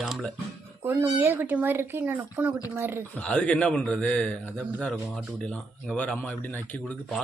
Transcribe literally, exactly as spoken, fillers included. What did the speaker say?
ஆம்பளை. ஒன்று முயல் குட்டி மாதிரி இருக்கு, இன்னொன்று பூனை குட்டி மாதிரி இருக்கு. அதுக்கு என்ன பண்ணுறது? அது அப்படி தான் இருக்கும் ஆட்டுக்குட்டியெல்லாம். அங்கே பாரு, அம்மா எப்படி நக்கி கொடுக்கு. பால்.